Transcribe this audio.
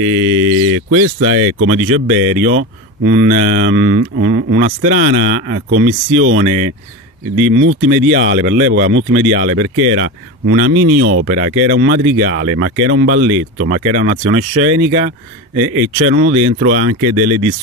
E questa è, come dice Berio, una strana commissione di multimediale, per l'epoca multimediale, perché era una mini opera che era un madrigale, ma che era un balletto, ma che era un'azione scenica, e c'erano dentro anche delle